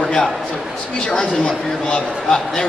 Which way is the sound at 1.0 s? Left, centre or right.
Left.